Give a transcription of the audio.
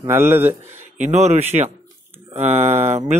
நல்லது. இன்னொரு விஷயம்,